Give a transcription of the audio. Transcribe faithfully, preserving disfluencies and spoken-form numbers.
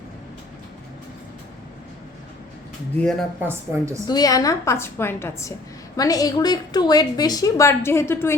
দুই আনা পাঁচ পয়েন্ট আছে। দুই আনা পাঁচ পয়েন্ট আছে। মানে এগুলো একটু ওয়েট বেশি, বাট যেহেতু।